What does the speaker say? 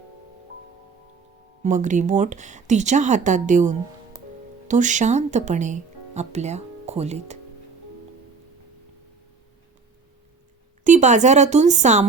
मग रिमोट तिच्या हातात देऊन तो शांतपणे आपल्या खोलीत. ती बाजारातून सामान.